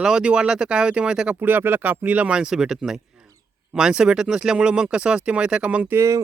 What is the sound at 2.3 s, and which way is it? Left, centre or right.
Speech, centre.